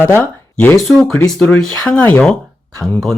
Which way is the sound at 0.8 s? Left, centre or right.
Centre.